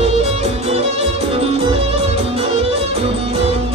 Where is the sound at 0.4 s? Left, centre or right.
Centre.